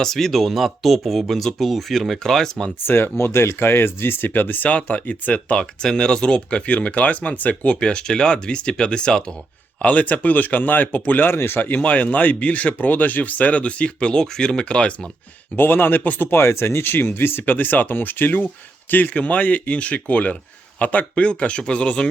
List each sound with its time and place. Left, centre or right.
0.0 s speech: centre
2.8 s speech: left
5.5 s speech: centre; by 7.7 s left
7.7 s speech: left
9.8 s speech: left
11.3 s speech: left
11.8 s speech: left
15.5 s speech: left
16.3 s speech: left
17.4 s speech: left